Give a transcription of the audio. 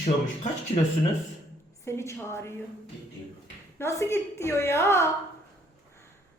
Olmuş. Kaç kilosunuz? Seni çağırıyor. Nasıl git diyor ya?